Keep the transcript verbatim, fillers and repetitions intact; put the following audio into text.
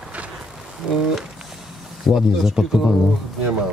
Ładnie zapakowane. Nie ma.